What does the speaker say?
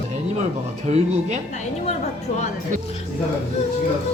애니멀바가 결국엔 나 애니멀 바 좋아하는데.